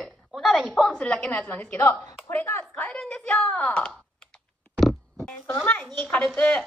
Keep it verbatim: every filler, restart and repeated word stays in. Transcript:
お鍋にポンするだけのやつなんですけど、これが使えるんですよ。その前に軽く。